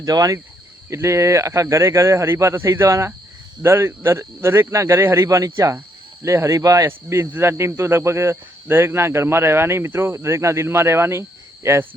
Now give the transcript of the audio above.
જવાની એટલે આખા ઘરે ઘરે હરિભા તો થઈ જવાના. દરેકના ઘરે હરિભાની ચા. એટલે હરિભા એસબી ઇંતજાર ટીમ તો લગભગ દરેકના ઘરમાં રહેવાની મિત્રો, દરેકના દિલમાં રહેવાની. એસ.